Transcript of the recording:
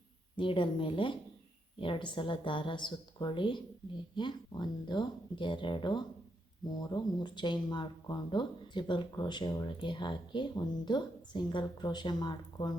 Needle ಮೇಲೆ ಎರಡು ಸಲ ದಾರ ಸುತ್ಕೊಳ್ಳಿ. ಹೀಗೆ 1, 2, 3, 3 ಚೈನ್ ಮಾಡಿಕೊಂಡು ತ್ರಿಬಲ್ ಕ್ರೋಶೆ ಒಳಗೆ ಹಾಕಿ ಒಂದು ಸಿಂಗಲ್ ಕ್ರೋಶೆ ಮಾಡಿಕೊಂಡು.